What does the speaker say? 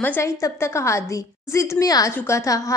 समझ आई तब तक हादी जिद में आ चुका था।